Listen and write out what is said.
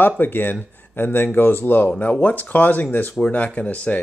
Up again and then goes low. Now what's causing this, we're not going to say.